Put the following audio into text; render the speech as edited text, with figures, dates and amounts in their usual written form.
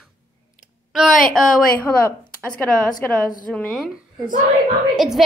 All right, wait, hold up. I just gotta zoom in. It's